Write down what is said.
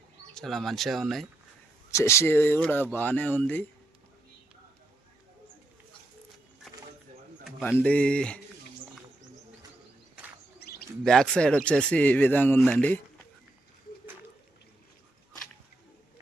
చాలా మంచిగా ఉన్నాయి. చెస్సి కూడా బాగానే ఉంది. బండి బ్యాక్ సైడ్ వచ్చేసి ఈ విధంగా ఉందండి.